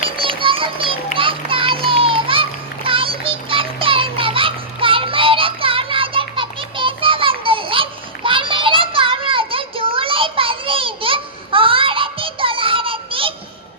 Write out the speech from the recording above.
திகழும் எங்கள் தலைவர், கல்வி கண் திறந்தவர் கர்மவீரர் காமராஜர் பற்றி பேச வந்துள்ளேன். கர்மவீரர் காமராஜர் ஜூலை 15, 1900.